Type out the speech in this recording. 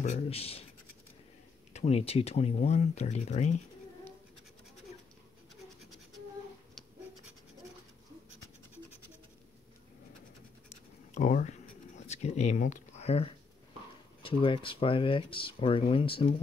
Numbers 22, 21, 33. Or let's get a multiplier, 2x, 5x, or a win symbol.